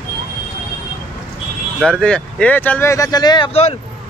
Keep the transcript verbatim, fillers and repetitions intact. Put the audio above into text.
गर्दी. ए चल बे, इधर चले अब्दुल.